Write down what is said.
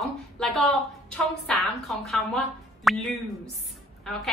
แล้วก็ช่อง 3 ของคำว่า lose โอเค.